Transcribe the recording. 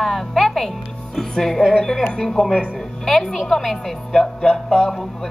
Pepe. Sí, él tenía 5 meses. Él 5 meses. Ya está a punto de